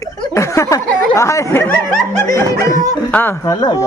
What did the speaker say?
ആ.